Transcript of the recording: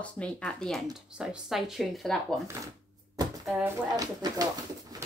Me at the end. So stay tuned for that one. What else have we got?